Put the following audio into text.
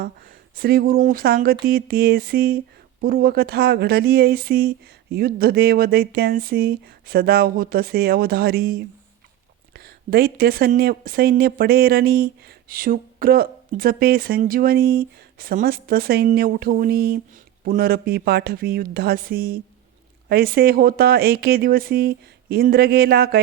श्रीगुरु सांगती तियेसी, पूर्वकथा घडली ऐसी. युद्ध देव दैत्यांसी सदा होतसे अवधारी. दैत्य सैन्य पडे रणी, शुक्र जपे संजीवनी. समस्त सैन्य उठवुनी पुनरपी पाठवी युद्धासी. ऐसे होता एके दिवसी इंद्र गेला.